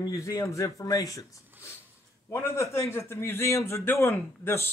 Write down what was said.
Museum's information. One of the things that the museums are doing this